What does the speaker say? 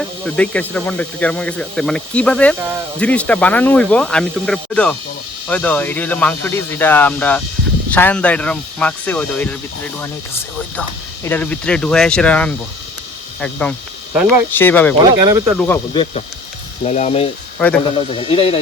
তো দেখে সেটা মনটা একটু কেমন গেছে, মানে কিভাবে জিনিসটা বানানো হইব আমি তোমরা ওই তো এটি হলো মাংসটি যেটা আমরা সায়নদা এটার মাখছে, ওই তো এটার ভিতরে ঢুয়ানি হইতাছে, ওই তো এটার ভিতরে ঢুয়াই সেটা আনবো একদম সাইন ভাই সেইভাবে। অনেক এনার ভিতরে ঢুকাও দু একটা, নাহলে আমি ওই দেখো। এটা।